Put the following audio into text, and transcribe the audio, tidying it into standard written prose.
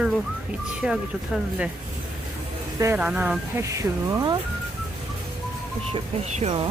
이 치약이 좋다는데 세일 안 하면 패슈. 패슈, 패슈.